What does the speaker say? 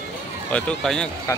Oh, itu kayaknya.